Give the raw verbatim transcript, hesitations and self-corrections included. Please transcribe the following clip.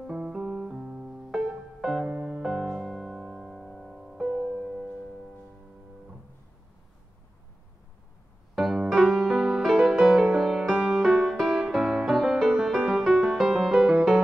(no speech)